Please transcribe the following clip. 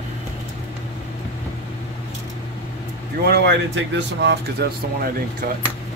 If you want to know why I didn't take this one off, because that's the one I didn't cut.